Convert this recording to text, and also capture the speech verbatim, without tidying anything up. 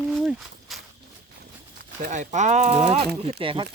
ย ใส่ไอ้ป้าดมันคือแตกคัก